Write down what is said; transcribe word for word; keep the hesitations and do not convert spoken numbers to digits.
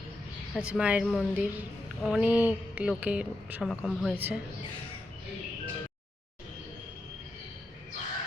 আজ মায়ের মন্দির, অনেক লোকের সমাগম হয়েছে।